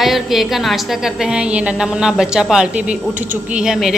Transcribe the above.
और केक का नाश्ता करते हैं। ये नन्ना मुन्ना बच्चा पार्टी भी उठ चुकी है मेरे।